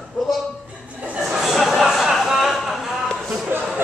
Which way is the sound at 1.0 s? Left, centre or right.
Right.